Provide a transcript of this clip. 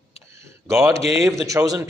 God gave the chosen